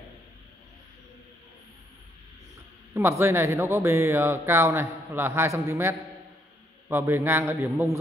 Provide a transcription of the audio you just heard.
Cái mặt dây này thì nó có bề cao này là 2 cm và bề ngang ở điểm mông.